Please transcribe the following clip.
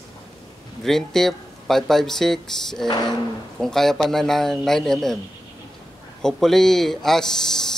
Green tip, 556, and kung kaya pa na 9 mm. Hopefully, as